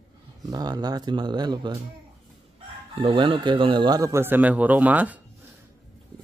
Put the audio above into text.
Daba lástima de verlo, pero lo bueno que don Eduardo pues se mejoró más.